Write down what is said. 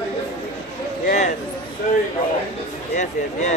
Yes. There you go. Yes.